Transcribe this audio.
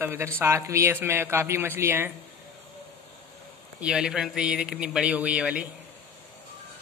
अब इधर शार्क भी है, इसमें काफ़ी मछलियाँ हैं। ये वाली फ्रेंड्स, ये कितनी बड़ी हो गई ये वाली।